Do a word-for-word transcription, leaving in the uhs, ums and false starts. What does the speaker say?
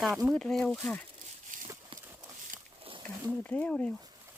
ากาศมืดเร็วค่ะ อากาศมืดเร็วเร็ว